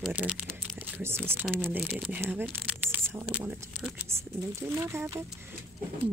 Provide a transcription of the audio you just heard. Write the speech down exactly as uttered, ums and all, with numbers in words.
Glitter at Christmas time and they didn't have it. This is how I wanted to purchase it, and they did not have it.